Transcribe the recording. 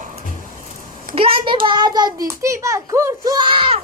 Grande parata di Thibaut Courtois!